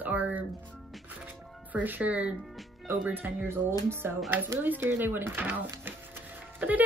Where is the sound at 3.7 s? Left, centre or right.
Right.